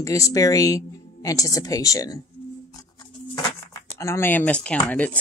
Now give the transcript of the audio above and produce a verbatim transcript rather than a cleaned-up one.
Gooseberry Anticipation. And I may have miscounted. It's